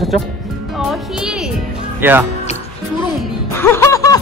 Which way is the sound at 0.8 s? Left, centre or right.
Centre.